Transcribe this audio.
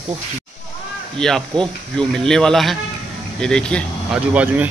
ये आपको व्यू मिलने वाला है। ये देखिए आजू बाजू में।